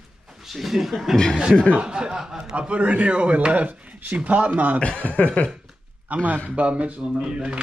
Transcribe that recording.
I put her in here when we left. She popped my. I'm going to have to buy Mitchell another thing.